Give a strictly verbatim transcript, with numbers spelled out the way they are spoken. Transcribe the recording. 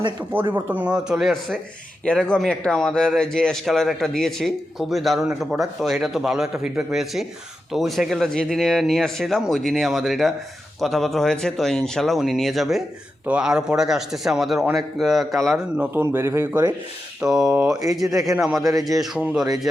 একটা পরিবর্তন চলে আসছে। এর আগেও আমি একটা আমাদের যে অ্যাশ কালার একটা দিয়েছি, খুবই দারুণ একটা প্রোডাক্ট। তো এটা তো ভালো একটা ফিডব্যাক পেয়েছি। তো ওই সাইকেলটা যেদিনে নিয়ে আসছিলাম ওই দিনে আমাদের এটা কথাবার্তা হয়েছে, তো ইনশাল্লাহ উনি নিয়ে যাবে। তো আরও প্রোডাক্ট আসতেছে আমাদের অনেক কালার নতুন ভেরিফাই করে। তো এই যে দেখেন আমাদের এই যে সুন্দর এই যে।